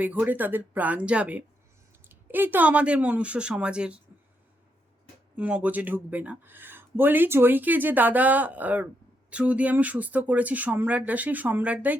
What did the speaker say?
বেঘোরে তাদের প্রাণ যাবে, এই তো আমাদের মনুষ্য সমাজের মগজে ঢুকবে না। বলি জয়ীকে যে দাদা থ্রু দিয়ে আমি সুস্থ করেছি, সম্রাট দা, সেই সম্রাট দাই।